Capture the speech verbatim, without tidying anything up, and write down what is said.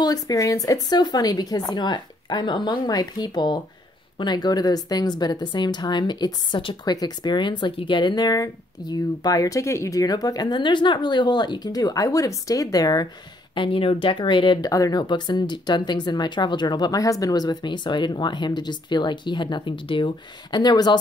Experience. It's so funny because, you know, I, I'm among my people when I go to those things, but at the same time, it's such a quick experience. Like, you get in there, you buy your ticket, you do your notebook, and then there's not really a whole lot you can do. I would have stayed there and, you know, decorated other notebooks and done things in my travel journal, but my husband was with me, so I didn't want him to just feel like he had nothing to do. And there was also